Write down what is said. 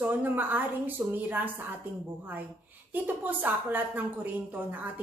Na maaring sumira sa ating buhay. Dito po sa Aklat ng Korinto na ating